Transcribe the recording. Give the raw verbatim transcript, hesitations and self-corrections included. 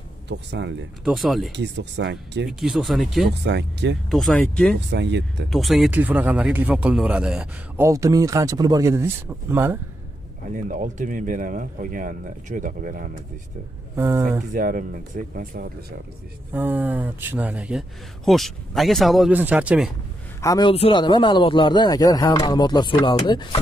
To'qsonlik. To'qsonlik. Ikki yuz to'qson ikki. Ikki yuz to'qson ikki. To'qson ikki. To'qson ikki. To'qson yetti. To'qson yetti telefon raqamlariga telefon qilinaveradi. Olti ming qancha puli borga dedingiz? Nimani? Hali endi olti ming beraman, qolganini uch oyda qilib beramiz deyishdi. Sakkiz yarim ming desak maslahatlashamiz deyishdi. Ha, tushunarli aka. Xo'sh, aka, savdo bersin, charchamang. Hamma yoqda so'radim ma'lumotlarni, akalar, hamma ma'lumotlar so'raldi.